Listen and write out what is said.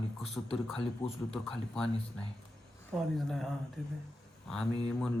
कसं तरी खाली पोचलो तर खाली पाणीच नाही. पाणीच नाही, हा तिथे. आम्ही म्हणलो.